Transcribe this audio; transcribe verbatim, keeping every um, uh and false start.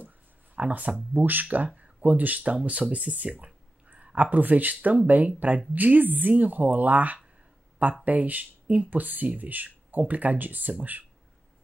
A nossa busca quando estamos sob esse ciclo. Aproveite também para desenrolar papéis impossíveis, complicadíssimos.